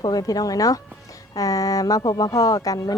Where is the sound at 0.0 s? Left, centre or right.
Left.